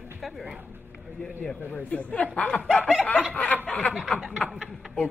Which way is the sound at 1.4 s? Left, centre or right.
Left.